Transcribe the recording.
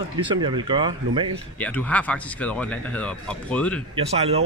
Ligesom jeg vil gøre normalt. Ja, du har faktisk været over Atlanterhavet og prøvet det. Jeg sejlede over.